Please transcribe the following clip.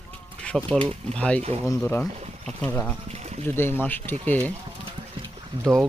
সকল ভাই ও বন্ধুরা, আপনারা যদি এই মাছটিকে।